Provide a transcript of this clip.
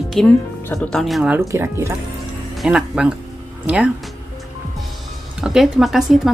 Bikin 1 tahun yang lalu kira-kira, enak banget ya. Oke, terima kasih teman.